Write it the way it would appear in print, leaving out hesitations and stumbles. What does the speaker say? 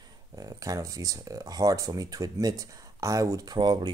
kind of is hard for me to admit, I would probably